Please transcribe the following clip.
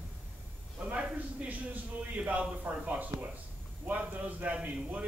But my presentation is really about the FirefoxOS. What does that mean? What